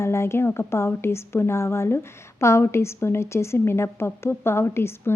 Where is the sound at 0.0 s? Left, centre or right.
Left.